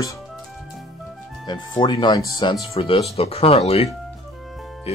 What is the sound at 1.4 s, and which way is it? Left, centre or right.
Speech, centre.